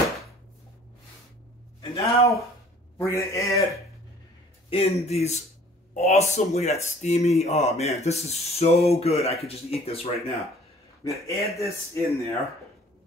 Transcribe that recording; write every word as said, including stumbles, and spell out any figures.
And now we're gonna add in these awesome, look at that steamy, oh man, this is so good. I could just eat this right now. I'm gonna add this in there.